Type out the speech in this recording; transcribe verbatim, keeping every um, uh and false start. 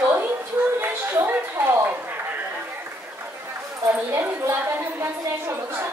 Going to the show time. ตอนนี้ได้ถึงเวลาการทำการแสดงของน้องช้าง。